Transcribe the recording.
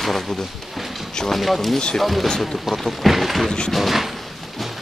Зараз буде члени комісії підписувати протокол, який зачитав.